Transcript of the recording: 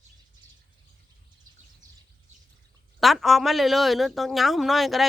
ตัดออกมาเลยๆ เนอะ ต้องยาวหน่อยก็ได้